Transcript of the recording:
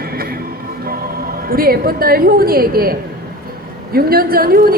우리 예쁜 딸 효은이에게 6년 전 효은이.